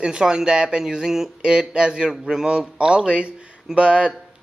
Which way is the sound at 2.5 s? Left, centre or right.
Centre.